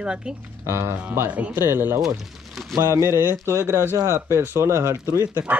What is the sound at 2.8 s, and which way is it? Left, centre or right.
Speech, right.